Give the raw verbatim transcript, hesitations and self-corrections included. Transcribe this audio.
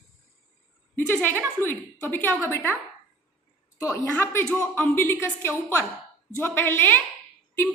नीचे जाएगा ना फ्लूइड, तो अभी क्या होगा बेटा, तो यहाँ पे जो अम्बिलिकस के ऊपर जो पहले।